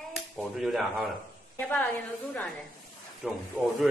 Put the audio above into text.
哦，这就这样好了。先把它给它组装的。中，哦，这。